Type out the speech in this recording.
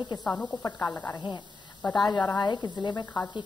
किसानों को फटकार लगा रहे हैं। बताया जा रहा है कि जिले में खाद की।